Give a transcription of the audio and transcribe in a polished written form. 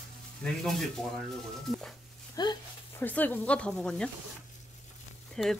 냉동실 보관하려고요. 벌써 이거 누가 다 먹었냐? 대박.